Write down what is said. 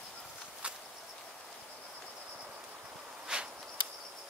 (no speech)